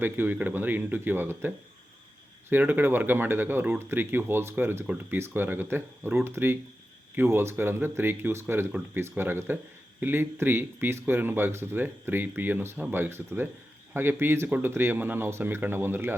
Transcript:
By Q ಈ ಕಡೆ ಬಂದರೆ ಇಂಟು ಕ್ಯೂ ಆಗುತ್ತೆ. ಸೊ ಎರಡು ಕಡೆ ವರ್ಗ ಮಾಡಿದಾಗ root three q whole square is to p square ಆಗುತ್ತೆ. Root three q whole square ಅಂದರೆ three q square is to p square ಆಗುತ್ತೆ. ಇಲ್ಲಿ ತ್ರೀ ಪಿ ಸ್ಕ್ವೇರನ್ನು ಭಾಗಿಸುತ್ತದೆ, ತ್ರೀ ಪಿಯನ್ನು ಸಹ ಭಾಗಿಸುತ್ತದೆ. ಹಾಗೆ P is to three ಎಮ್ಮನ್ನು ನಾವು ಸಮೀಕರಣ ಒಂದರಲ್ಲಿ.